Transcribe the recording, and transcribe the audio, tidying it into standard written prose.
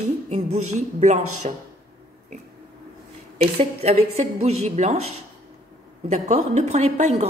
Une bougie blanche. Et avec cette bougie blanche, d'accord, ne prenez pas une grande.